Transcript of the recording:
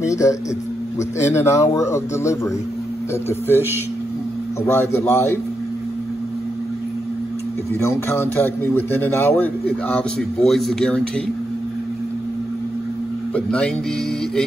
Me that within an hour of delivery that the fish arrived alive. If you don't contact me within an hour, it obviously voids the guarantee. But 98